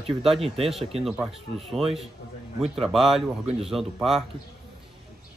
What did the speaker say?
Atividade intensa aqui no Parque de Exposições, muito trabalho, organizando o parque.